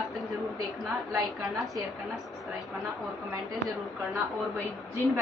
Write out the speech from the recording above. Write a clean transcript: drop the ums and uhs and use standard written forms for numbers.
तक जरूर देखना, लाइक करना, शेयर करना, सब्सक्राइब करना और कमेंट जरूर करना। और भाई जिन